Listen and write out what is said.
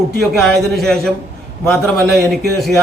കുട്ടിയൊക്കെ ആയതിനു ശേഷം മാത്രമല്ല, എനിക്ക്.